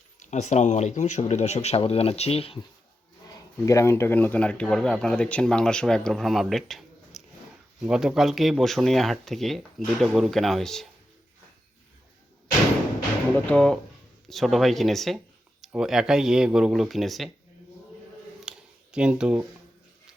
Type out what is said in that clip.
আসসালামু আলাইকুম সুপ্রিয় দর্শক, স্বাগত জানাচ্ছি গ্রামীণ টকের নতুন আরেকটি পর্বে। আপনারা দেখছেন বাংলার সবাই agro farm update. গতকালকে বসুনিয়া হাট থেকে দুটো গরু কেনা হয়েছে। মূলত ছোটো ভাই কিনেছে, ও একাই গিয়ে গরুগুলো কিনেছে, কিন্তু।